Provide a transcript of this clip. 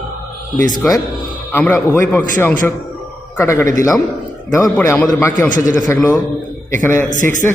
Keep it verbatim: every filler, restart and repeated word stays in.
B square. আমরা উভয় পক্ষে অংশ কাটাকাটি দিলাম। দেওয়ার পরে আমাদের বাকি অংশ যেটা থাকলো, এখানে সিক্স।